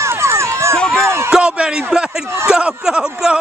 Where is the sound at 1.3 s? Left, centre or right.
Centre.